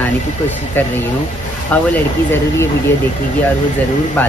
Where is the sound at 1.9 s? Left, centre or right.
Centre.